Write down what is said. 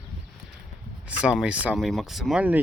Самий-самий максимальний.